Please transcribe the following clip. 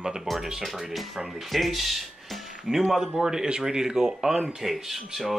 Motherboard is separated from the case. New motherboard is ready to go on case. So